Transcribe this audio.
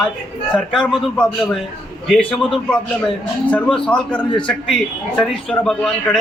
आज सरकारमधून प्रॉब्लेम आहे, देशामधून प्रॉब्लेम आहे, सर्व सॉल्व करण्याची शक्ती शनीश्वर भगवानकडे.